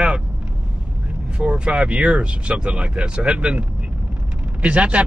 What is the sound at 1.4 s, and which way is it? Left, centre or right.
Speech, right.